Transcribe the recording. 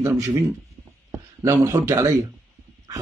المشرفين لهم الحجة علي.